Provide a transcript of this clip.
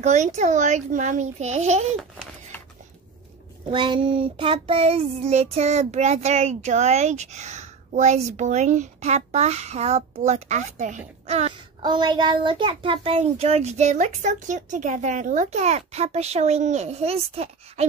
Going towards Mommy Pig. When Peppa's little brother George was born, Peppa helped look after him. Oh my God, look at Peppa and George. They look so cute together. And look at Peppa showing his